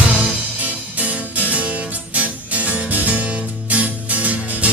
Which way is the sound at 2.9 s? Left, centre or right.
Right.